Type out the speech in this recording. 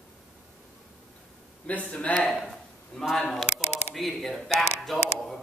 Mr. Mayor and my mother forced me to get a back door.